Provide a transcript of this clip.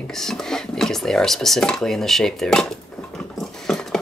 Because they are specifically in the shape they're.